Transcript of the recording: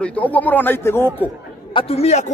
Ũguo mũrona itĩ gũkũ atumia.